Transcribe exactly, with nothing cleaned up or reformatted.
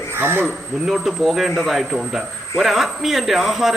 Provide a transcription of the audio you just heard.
നമ്മൾ മുന്നോട്ട് പോകേണ്ടതായിട്ടുണ്ട്. ഒരാത്മീയന്റെ ആഹാരം.